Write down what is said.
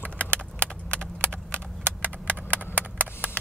(no speech)